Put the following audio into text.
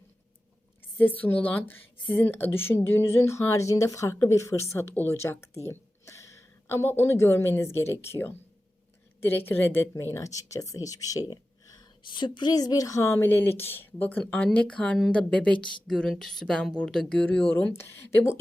Size sunulan, sizin düşündüğünüzün haricinde farklı bir fırsat olacak diyeyim. Ama onu görmeniz gerekiyor. Direkt reddetmeyin açıkçası hiçbir şeyi. Sürpriz bir hamilelik. Bakın anne karnında bebek görüntüsü ben burada görüyorum. Ve bu